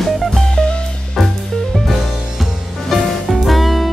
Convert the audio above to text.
(no speech)